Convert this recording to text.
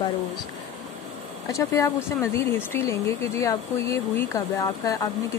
बरोज़। अच्छा, फिर आप उससे मज़ीद हिस्ट्री लेंगे कि जी आपको ये हुई कब है, आपका आपने।